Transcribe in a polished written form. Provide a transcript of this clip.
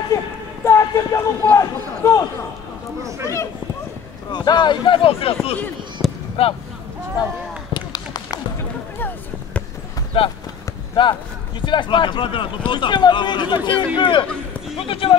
Da, ce pe lui sus! Da, e gata, sus! Bravo! Bravo! Da, da, Iuți la spate! Iuți la minge, tătică! Nu duce la